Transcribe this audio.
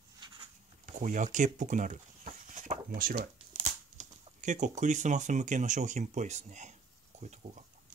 こう夜景っぽくなる。面白い。結構クリスマス向けの商品っぽいですね。こういうとこが。